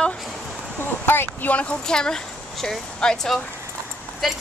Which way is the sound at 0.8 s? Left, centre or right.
Left.